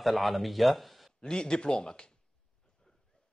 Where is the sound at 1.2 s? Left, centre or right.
Left.